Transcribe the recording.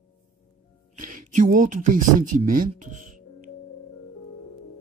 Que o outro tem sentimentos.